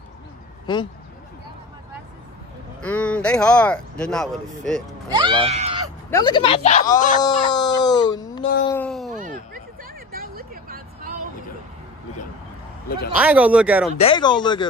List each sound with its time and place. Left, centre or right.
0.7 s speech: centre
2.8 s speech: centre
5.1 s a sound: centre
6.0 s speech: centre
7.2 s speech: centre
8.6 s a sound: centre
9.1 s a sound: right
10.1 s vehicle: right
13.1 s speech: centre
13.9 s speech: centre